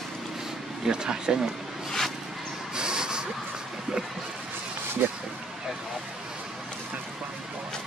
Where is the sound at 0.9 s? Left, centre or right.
Centre.